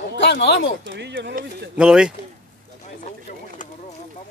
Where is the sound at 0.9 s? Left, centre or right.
Right.